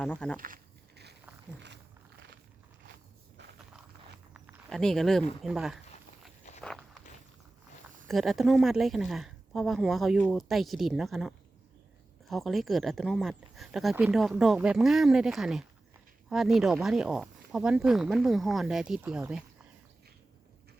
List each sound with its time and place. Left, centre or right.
0.0 s a woman's voice: centre
0.3 s a sound: right
4.4 s a sound: centre
5.4 s a woman's voice: centre
6.6 s walk: centre
8.0 s a woman's voice: centre